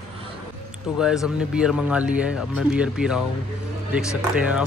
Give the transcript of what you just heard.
तो गाइस हमने बियर मंगा ली है, अब मैं बियर पी रहा हूँ, देख सकते हैं आप।